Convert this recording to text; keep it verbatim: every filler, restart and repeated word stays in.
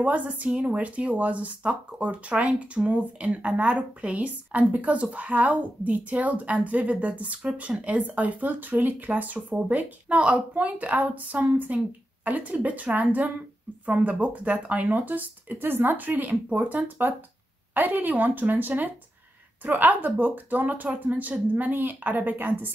Was a scene where Theo was stuck or trying to move in a narrow place, and because of how detailed and vivid the description is, I felt really claustrophobic. Now I'll point out something a little bit random from the book that I noticed. It is not really important, but I really want to mention it. Throughout the book, Donna Tartt mentioned many Arabic and